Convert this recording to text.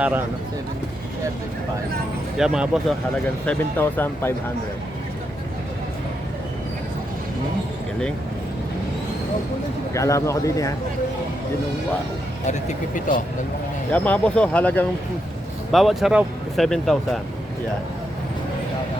Ano? 7, 7, 5. Yan mga boss, oh, halagang 7,500. Galing. Gala mo ako din ha. Yun, wow. Ari tigpipito. Dalawa na. Yan mga boss, oh, halagang bawat sa raw 7,000. Yan.